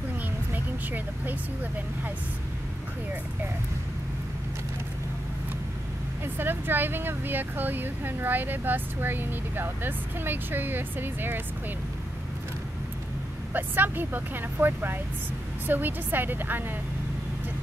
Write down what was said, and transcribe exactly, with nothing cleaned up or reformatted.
Means making sure the place you live in has clear air. Instead of driving a vehicle, you can ride a bus to where you need to go. This can make sure your city's air is clean. But some people can't afford rides, so we decided on a